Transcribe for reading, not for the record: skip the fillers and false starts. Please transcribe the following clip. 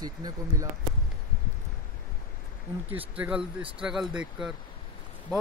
सीखने को मिला, उनकी स्ट्रगल देखकर।